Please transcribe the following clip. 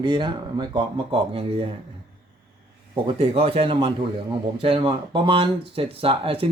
ดีนะ มะกอกอย่างดีฮะ ปกติเขาใช้น้ำมันถั่วเหลือง ของผมใช้น้ำมัน ประมาณเสร็จสะ